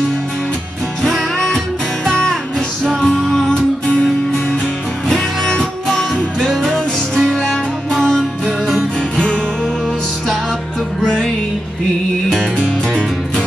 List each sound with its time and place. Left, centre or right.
1.0 s music: centre
2.0 s music: centre
3.2 s music: centre
3.9 s music: left
5.4 s music: centre
9.1 s music: centre
11.0 s music: centre
12.3 s music: centre